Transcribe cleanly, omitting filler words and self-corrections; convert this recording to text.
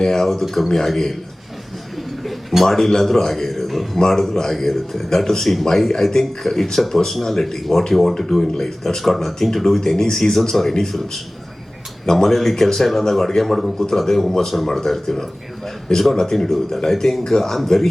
ಯಾವುದು ಕಮ್ಮಿ ಆಗೇ ಇಲ್ಲ. ಮಾಡಿಲ್ಲ ಅಂದ್ರೂ ಹಾಗೆ ಇರೋದು, ಮಾಡಿದ್ರು ಹಾಗೆ ಇರುತ್ತೆ. That is, see, my I think it's a personality, what you want to do in life. That's got nothing to do with any seasons or any films. ನಮ್ಮ ಮನೆಯಲ್ಲಿ ಕೆಲಸ ಇಲ್ಲ ಅಂದಾಗ ಅಡುಗೆ ಮಾಡ್ಕೊಂಡು ಕೂತ್ರೆ ಅದೇ ಹುಮ್ಮಸ್ಸಲ್ಲಿ ಮಾಡ್ತಾ ಇರ್ತೀವಿ ನಾವು. It's got nothing to do with that. I think I am very.